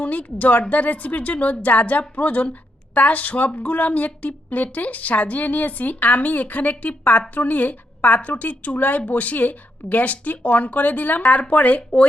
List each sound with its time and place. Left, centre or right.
0.0 s a woman's voice: left